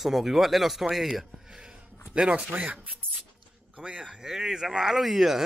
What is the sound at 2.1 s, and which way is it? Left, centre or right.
Speech, right.